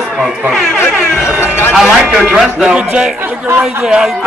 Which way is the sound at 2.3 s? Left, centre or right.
Centre.